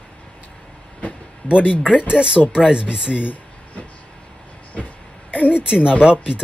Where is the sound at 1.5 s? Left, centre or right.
Left.